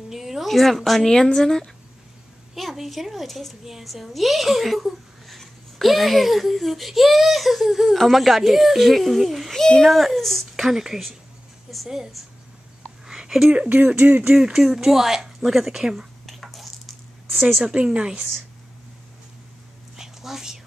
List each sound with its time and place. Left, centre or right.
0.1 s a woman's voice: centre
2.5 s a woman's voice: centre
9.6 s speech: centre
9.8 s a woman's voice: centre
10.5 s a woman's voice: centre
13.0 s a sound: centre
13.5 s speech: right
14.2 s speech: centre
16.3 s squish: centre
17.6 s a woman's voice: right
20.0 s a sound: centre